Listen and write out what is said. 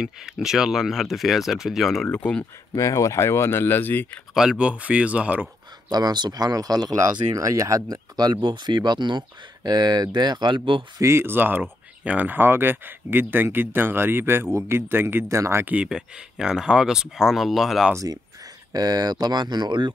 إن شاء الله النهاردة في هذا الفيديو هنقول لكم ما هو الحيوان الذي قلبه في ظهره. طبعا سبحان الخالق العظيم، أي حد قلبه في بطنه، ده قلبه في ظهره، يعني حاجة جدا جدا غريبة وجدا جدا عجيبة، يعني حاجة سبحان الله العظيم. طبعا هنقول.